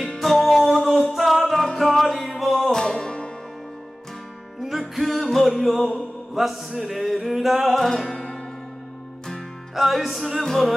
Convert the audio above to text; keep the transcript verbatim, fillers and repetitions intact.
人の戦いをぬくもりを忘れるな。愛する者。